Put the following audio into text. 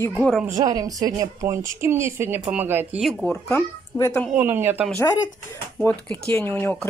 Егором жарим сегодня пончики. Мне сегодня помогает Егорка. В этом он у меня там жарит. Вот какие они у него.